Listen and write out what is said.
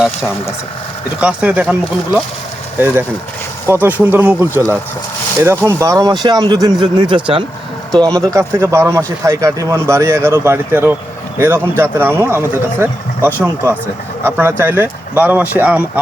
আচ্ছা, আম গাছে একটু কাছ থেকে দেখান মুকুলগুলো। এই দেখেন কত সুন্দর মুকুল চলে আসছে। এরকম 12 মাসে আম যদি নিতে চান তো আমাদের কাছ থেকে 12 মাসে থাই কাটিমন, বাড়ি 11, বাড়ি 13 এরকম জাতের আমও আমাদের কাছে অসংখ্য আছে। আপনারা চাইলে 12 মাসে আম।